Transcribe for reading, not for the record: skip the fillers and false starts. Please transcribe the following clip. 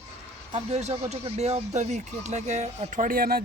આપ જોઈ શકો છો કે day of the week એટલે કે અઠવાડિયાના.